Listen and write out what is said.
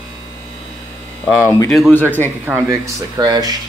We did lose our tank of convicts that crashed.